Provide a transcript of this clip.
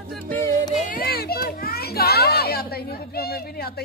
मेरे आता ही नहीं कुछ, हमें भी नहीं आता।